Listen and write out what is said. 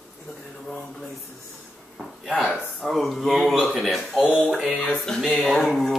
You're looking in the wrong places. Yes. Oh, Lord. You looking at old ass men. Oh,